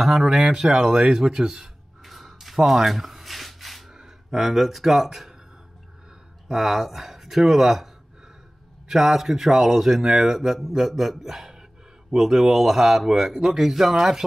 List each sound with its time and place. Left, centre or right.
0.0 s a man's voice: centre
1.1 s a sound: centre
3.9 s speech: centre
6.5 s a man's voice: centre